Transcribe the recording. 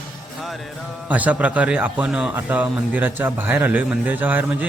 अशा प्रकारे आपण आता मंदिराच्या बाहेर आलोय. मंदिराच्या बाहेर म्हणजे.